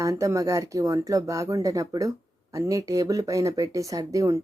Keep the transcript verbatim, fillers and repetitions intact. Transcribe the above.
కాంతమ్మ గారికి ఒంట్లో బాగుండనప్పుడు అన్నీ టేబుల్ పైన పెట్టి సర్ది.